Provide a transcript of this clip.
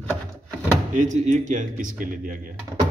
ये क्या किसके लिए दिया गया है?